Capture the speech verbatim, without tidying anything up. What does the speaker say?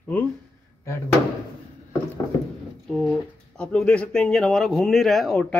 हम्म tight बहुत है। तो आप लोग देख सकते हैं इंजन हमारा घूम नहीं रहा है और।